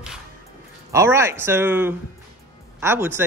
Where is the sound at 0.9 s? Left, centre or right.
Centre.